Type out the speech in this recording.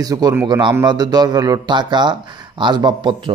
কিছু করবো কেন? আমাদের দরকার হলো টাকা, আসবাবপত্র।